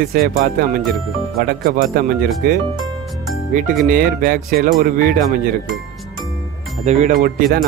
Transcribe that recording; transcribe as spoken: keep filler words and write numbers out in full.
திசையை பார்த்து அமைஞ்சிருக்கு, வடக்கை பார்த்து அமைஞ்சிருக்கு. வீட்டுக்கு நேர் பேக் சைடில் ஒரு வீடு அமைஞ்சிருக்கு. அந்த வீடை ஒட்டி தான்.